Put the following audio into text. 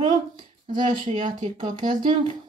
Az első játékkal kezdünk.